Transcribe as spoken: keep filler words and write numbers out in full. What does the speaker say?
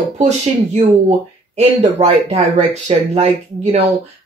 Pushing you in the right direction. Like, you know,